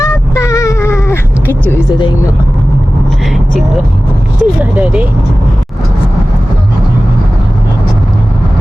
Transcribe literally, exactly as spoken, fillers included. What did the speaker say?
Apa? Kejut saya tengok. Cerah. Cerah dah, dek.